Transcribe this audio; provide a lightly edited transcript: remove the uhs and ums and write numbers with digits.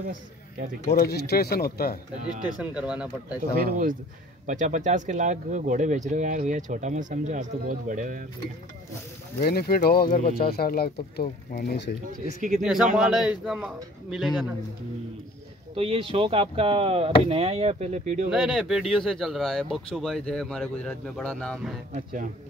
बस क्या दिक्कत वो रजिस्ट्रेशन होता है, रजिस्ट्रेशन करवाना पड़ता है। तो फिर वो 50-50 के लाख घोड़े बेच रहे हो यार भैया, छोटा मत समझो, आप तो बहुत बड़े हो यार भैया। बेनिफिट हो अगर 50-60 लाख तब तो मानी सही। अच्छा, इसकी कितनी जैसा माल है इतना मिलेगा ना। तो ये शौक आपका अभी नया है या पहले पीढ़ियों? नहीं, पीढ़ियों से चल रहा है। बक्सू भाई थे हमारे गुजरात में, बड़ा नाम है। अच्छा।